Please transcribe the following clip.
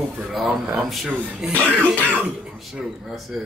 I'm shooting. I'm shooting. That's it.